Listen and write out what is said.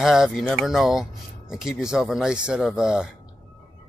Have, you never know, and keep yourself a nice set of.